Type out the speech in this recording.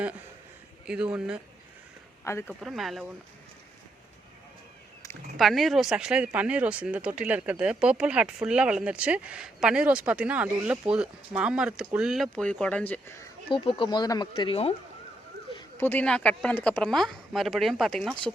இது ஒன்று, அதுக்கப்புறம் மேலே ஒன்று. பன்னீர் ரோஸ். ஆக்சுவலாக இது பன்னீர் ரோஸ் இந்த தொட்டியில் இருக்கிறது. பர்பிள் ஹார்ட் ஃபுல்லாக வளர்ந்துருச்சு. பன்னீர் ரோஸ் பார்த்தீங்கன்னா அது உள்ளே போகுது, மாமரத்துக்குள்ளே போய் குடஞ்சி பூ பூக்கும் போது நமக்கு தெரியும். புதினா கட் பண்ணதுக்கப்புறமா மறுபடியும் பார்த்தீங்கன்னா.